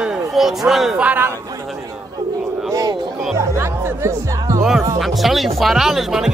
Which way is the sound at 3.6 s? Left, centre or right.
Right.